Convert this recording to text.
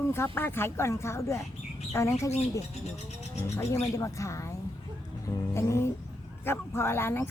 เขาป้าขายก่อนเขาด้วย ตอนนั้นเขายังเด็กอยู่ เขายังไม่ได้มาขาย แต่นี้ก็พอร้านนั้น